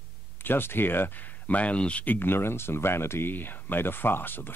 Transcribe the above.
Just here, man's ignorance and vanity made a farce of the